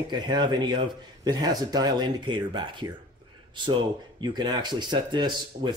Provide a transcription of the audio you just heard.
I have any of, that has a dial indicator back here. So you can actually set this with